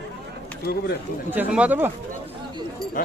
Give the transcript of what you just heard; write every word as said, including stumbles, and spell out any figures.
Necha so'm bo'ldi bu?